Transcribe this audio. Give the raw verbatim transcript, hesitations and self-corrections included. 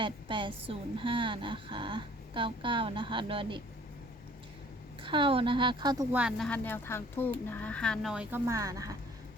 ดแปดศูนย์ห้านะคะเก้าเก้านะคะดอเด็ก เข้านะคะ เข้าทุกวันนะคะ แนวทางทูบนะคะฮานอยก็มานะคะ